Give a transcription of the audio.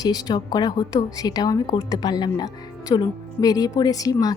শেষ জপ করা হতো সেটাও আমি করতে পারলাম না। চলুন বেরিয়ে পড়েছি মা।